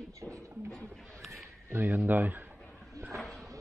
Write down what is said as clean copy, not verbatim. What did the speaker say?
Hyundai.